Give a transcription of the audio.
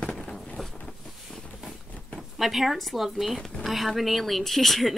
My parents love me. I have an alien t-shirt.